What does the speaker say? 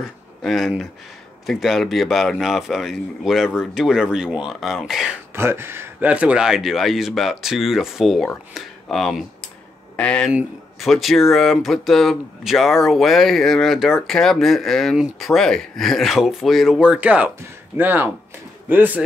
And I think that'll be about enough. I mean, whatever, do whatever you want. I don't care. But that's what I do. I use about 2 to 4. And put the jar away in a dark cabinet and pray. And hopefully it'll work out. Now, this